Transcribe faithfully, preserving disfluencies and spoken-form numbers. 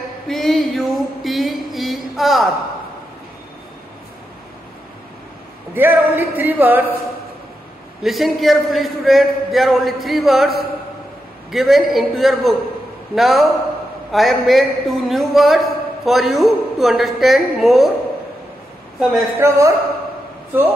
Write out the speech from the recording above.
P U T E R. There are only three words. Listen carefully, students. There are only three words given into your book. Now I have made two new words for you to understand more, some extra work. So.